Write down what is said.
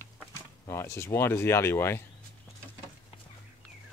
Right, it's as wide as the alleyway.